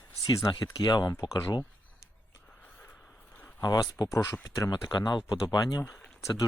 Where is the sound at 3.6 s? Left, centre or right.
Left.